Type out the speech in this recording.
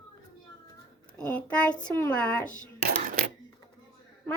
Qayçım var.